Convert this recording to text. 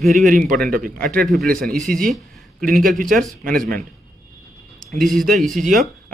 Very very important topic. Atrial fibrillation, ECG, clinical features, management. This is the ECG of